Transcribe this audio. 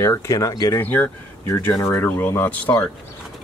Air cannot get in here, your generator will not start.